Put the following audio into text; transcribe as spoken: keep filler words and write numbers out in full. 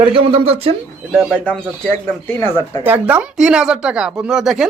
এটা কেমন দাম চাচ্ছেন? এটা ভাই দাম চাচ্ছে একদম তিন হাজার টাকা। একদম তিন হাজার টাকা। বন্ধুরা দেখেন।